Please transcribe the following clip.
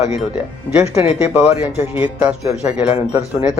घेत होत्या. ज्येष्ठ नेते पवार यांच्याशी एक तास चर्चा केल्यानंतर सुनेत्रा.